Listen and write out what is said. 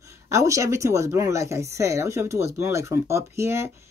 I wish everything was blown like I said. I wish everything was blown like from up here.